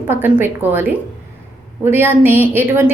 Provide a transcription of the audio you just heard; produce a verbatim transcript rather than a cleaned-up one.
పక్కన పెట్టుకోవాలి. ఉదయాన్నే ఎటువంటి